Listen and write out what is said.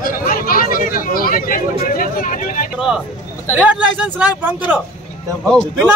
Trade licence ନାଇଁ bunker. ବିନା।